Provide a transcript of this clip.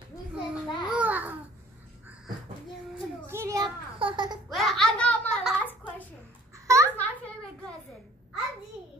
Who said that? Well, I got my last question. Who's my favorite cousin? Auntie.